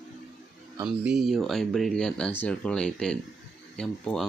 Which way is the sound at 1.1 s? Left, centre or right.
Centre.